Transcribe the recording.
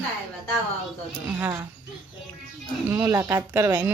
હા, મુલાકાત કરવા.